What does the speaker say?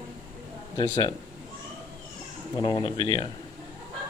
There's that when I want a video.